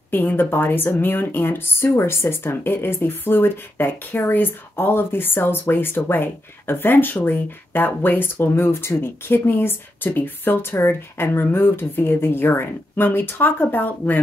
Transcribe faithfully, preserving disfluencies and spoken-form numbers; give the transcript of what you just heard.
Being the body's immune and sewer system. It is the fluid that carries all of the cells' waste away. Eventually, that waste will move to the kidneys to be filtered and removed via the urine. When we talk about lymph,